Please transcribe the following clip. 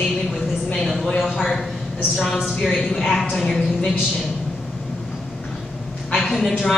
David with his men, a loyal heart, a strong spirit, you act on your conviction. I couldn't have drawn